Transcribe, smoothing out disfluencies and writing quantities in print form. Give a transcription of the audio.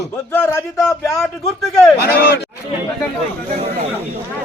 బొజ్జ Rajitha bat గుర్తుకే.